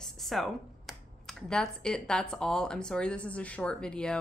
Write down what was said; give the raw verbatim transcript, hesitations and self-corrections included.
So that's it, that's all. I'm sorry this is a short video.